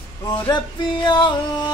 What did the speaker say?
ওরে পিয়া।